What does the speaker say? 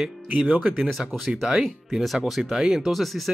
Y veo que tiene esa cosita ahí, tiene esa cosita ahí. Entonces, si se